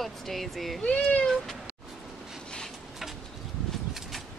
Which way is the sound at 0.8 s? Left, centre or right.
Left.